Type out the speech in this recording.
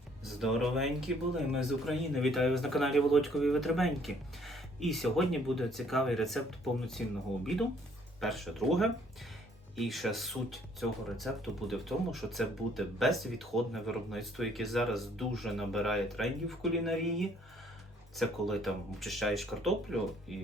Здоровенькі були, ми з України. Вітаю вас на каналі Володькові Витребеньки. І сьогодні буде цікавий рецепт повноцінного обіду. Перше, друге. І ще суть цього рецепту буде в тому, що це буде безвідходне виробництво, яке зараз дуже набирає трендів в кулінарії. Це коли там очищаєш картоплю і